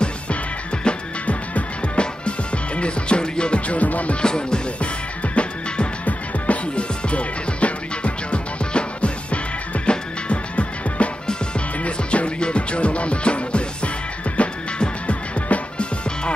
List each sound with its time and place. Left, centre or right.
0.8 s music: left
4.2 s music: left
5.3 s music: left